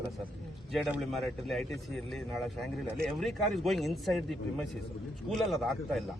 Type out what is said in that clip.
Sir, JW Marriott ಇರಲಿ, ITC ಇರಲಿ, ನಾಳೆ ಶಾಂಗ್ರಿಲಲ್ಲಿ, every car is going inside the premises. ಸ್ಕೂಲಲ್ಲಿ ಅದು ಆಗ್ತಾ ಇಲ್ಲ.